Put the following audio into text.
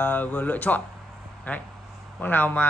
vừa lựa chọn. Đấy. Bác nào mà.